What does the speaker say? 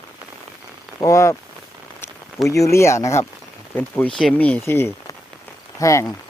เพราะว่า ปุ๋ยยูเรียนะครับ เป็นปุ๋ยเคมีที่ แพง